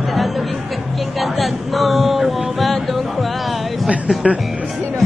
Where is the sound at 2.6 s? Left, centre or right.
Centre.